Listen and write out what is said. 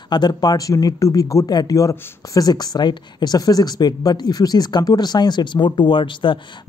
Other parts you need to be good at your physics, right? It's a physics bit. But if you see computer science, it's more towards the